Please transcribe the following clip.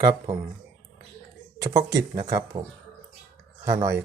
ครับผม เฉพาะกิจนะครับผม ฮานอย